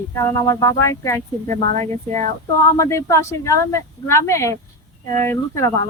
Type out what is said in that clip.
কারণ আমার বাবা একটা অ্যাক্সিডেন্টে মারা গেছে। তো আমাদের পাশের গ্রামে লোকেরা ভালো।